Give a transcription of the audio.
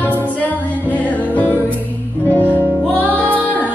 Telling everyone.